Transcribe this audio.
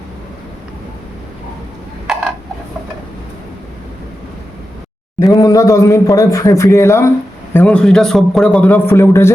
দেখুন বন্ধুরা, 10 মিনিট পরে ফিরে এলাম। দেখুন সুজিটা সোপ করে কতটা ফুলে উঠেছে।